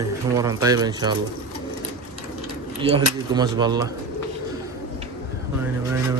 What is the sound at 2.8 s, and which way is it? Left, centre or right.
Speech, centre.